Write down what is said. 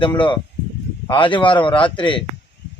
ఆదివారం రాత్రి.